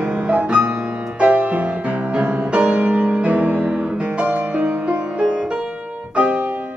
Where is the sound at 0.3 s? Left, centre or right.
Right.